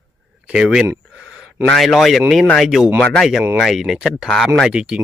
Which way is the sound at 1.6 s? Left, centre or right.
Centre.